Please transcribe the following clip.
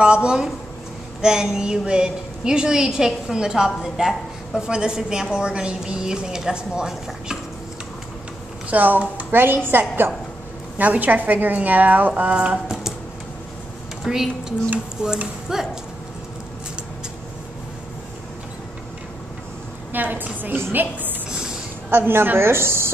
Problem, then you would usually take from the top of the deck, but for this example, we're going to be using a decimal and the fraction. So, ready, set, go. Now we try figuring it out. 3, 2, 1, flip. Now it is a mix of numbers.